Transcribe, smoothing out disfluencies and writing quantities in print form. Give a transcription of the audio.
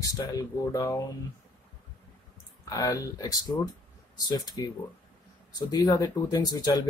I'll go down, I'll exclude Swift keyboard. So these are the two things which I'll be